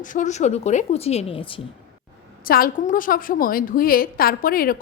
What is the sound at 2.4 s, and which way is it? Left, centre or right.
A woman's voice, left.